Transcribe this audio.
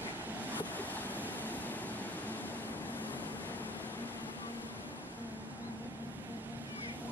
(no speech)